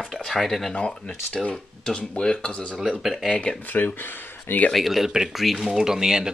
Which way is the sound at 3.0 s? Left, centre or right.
Centre.